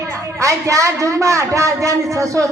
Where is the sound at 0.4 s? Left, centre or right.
Right.